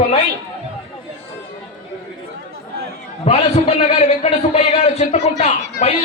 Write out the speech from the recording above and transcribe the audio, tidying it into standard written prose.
ఉన్నాయి. బాలసుబ్బన్న గారు, వెంకట సుబ్బయ్య గారు చింతకుంట.